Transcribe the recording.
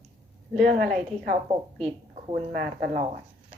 เรื่องอะไรที่เขาปกปิดคุณมาตลอด